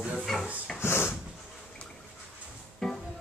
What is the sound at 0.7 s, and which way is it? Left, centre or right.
Dog, left.